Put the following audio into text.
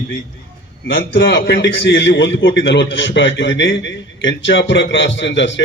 ನಂತರ ಅಪೆಂಡಿಕ್ಸ್ ಯಲ್ಲಿ 1 ಕೋಟಿ 40 ಲಕ್ಷ ರೂಪಾಯಿ ಹಾಕಿದ್ದೀನಿ. ಕೆಂಚಾಪುರ ಕ್ರಾಸ್ ನಿಂದ.